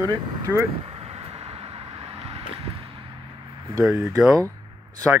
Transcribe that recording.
Unit to it. There you go.